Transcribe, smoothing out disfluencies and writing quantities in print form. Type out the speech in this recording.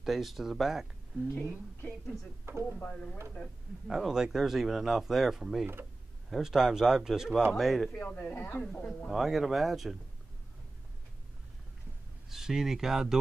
Stays to the back. Keeps it cool by the window. I don't think there's even enough there for me. There's times I've just about made it. Filled it half full one. I can imagine. Scenic outdoor.